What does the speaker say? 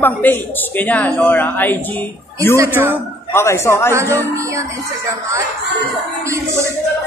Bang page, ganyan, or IG, Instagram. YouTube? Okay, so IG. Follow me on Instagram at Peach.